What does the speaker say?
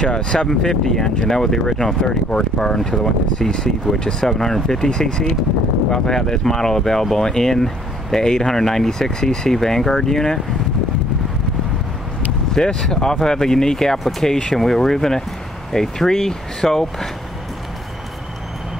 750 engine. That was the original 30 horsepower until it went to cc, which is 750 cc. We also have this model available in the 896 cc Vanguard unit. This also has a unique application. We were using a 3 soap.